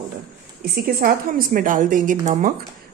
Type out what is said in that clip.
इसी के साथ हम इसमें डाल देंगे नमक।